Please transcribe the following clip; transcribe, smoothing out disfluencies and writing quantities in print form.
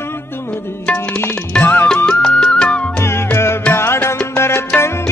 ಮದುವೆಯಾದಿ. ಈಗ ಬ್ಯಾಡಂದರ ತಂಗಿ.